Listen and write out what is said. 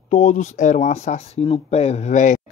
Todos eram assassino perverso.